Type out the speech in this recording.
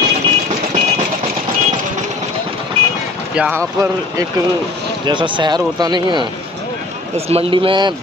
यहाँ पर एक जैसा शहर होता नहीं है, इस मंडी में।